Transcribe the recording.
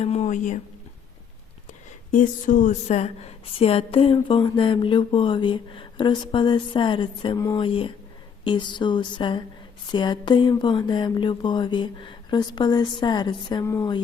Моє. Ісусе, святим вогнем любові розпали серце моє. Ісусе, святим вогнем любові розпали серце моє.